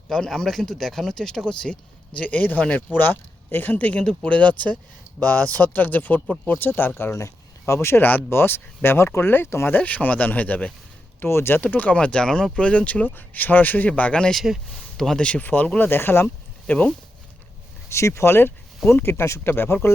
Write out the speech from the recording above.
কারণ আমরা কিন্তু দেখানোর চেষ্টা করছি যে এই ধরনের পোড়া এখান থেকে কিন্তু পুড়ে যাচ্ছে বা ছত্রাক যে ফোটফোট পড়ছে তার কারণে। অবশ্যই রাত বস ব্যবহার করলে তোমাদের সমাধান হয়ে যাবে। তো যতটুকু আমার জানানোর প্রয়োজন ছিল সরাসরি বাগানে এসে তোমাদের সেই ফলগুলো দেখালাম এবং সেই ফলের কোন কীটনাশকটা ব্যবহার করলে।